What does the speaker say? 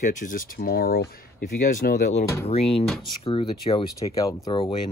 Catches this tomorrow. If you guys know that little green screw that you always take out and throw away in